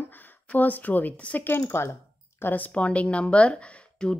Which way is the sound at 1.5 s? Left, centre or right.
Left.